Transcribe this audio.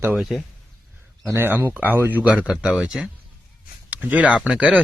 હોય છે અને અમુક આવો જુગાડ કરતા હોય છે. જોઈ લો, આપણે કર્યો.